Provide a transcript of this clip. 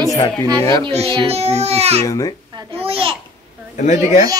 Happy new year wish ചെയ്യുന്നു. എന്നിട്ട്.